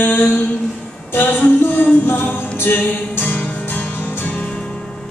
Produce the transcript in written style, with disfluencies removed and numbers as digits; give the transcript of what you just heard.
End of a long, long day.